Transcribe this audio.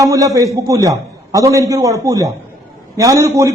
ഇല്ല, ഫേസ്ബുക്കും ഇല്ല. അതുകൊണ്ട് എനിക്കൊരു കുഴപ്പമില്ല. ഞാനൊരു കൂലി.